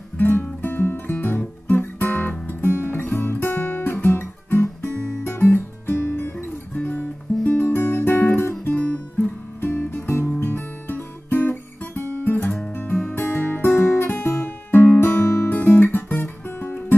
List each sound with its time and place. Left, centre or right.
0.2 s music: left
1.8 s guitar: left
2.4 s music: left
8.7 s music: left
10.4 s guitar: left
13.0 s music: left